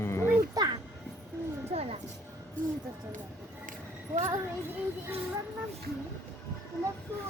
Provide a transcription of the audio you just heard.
উল্টা। চলা। চলো। ওয়াও, এই এগুলোর নাম কি? এগুলো ফুল।